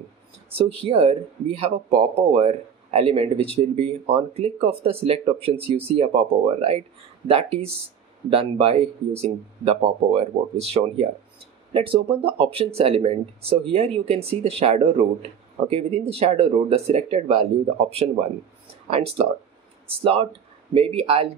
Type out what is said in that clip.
So here we have a popover element which will be on click of the select options. You see a popover, right? That is done by using the popover what is shown here. Let's open the options element. So here you can see the shadow root. Okay, within the shadow root, the selected value, the option 1, and slot. Slot, maybe I'll